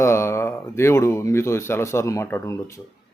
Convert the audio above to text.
దేవుడు మీతో చాలాసార్లు మాట్లాడి ఉండొచ్చు.